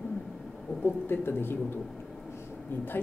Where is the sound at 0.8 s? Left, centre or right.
Left.